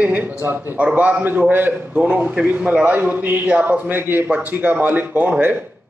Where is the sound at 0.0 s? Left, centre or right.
Right.